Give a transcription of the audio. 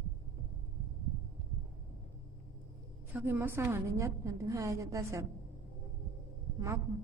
Sau khi móc xong hàng thứ nhất, hàng thứ hai chúng ta sẽ móc.